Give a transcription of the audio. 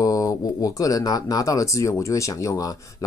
我个人拿到了资源，我就会想用啊。然